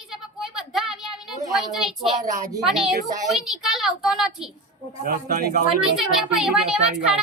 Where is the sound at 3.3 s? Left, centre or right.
Centre.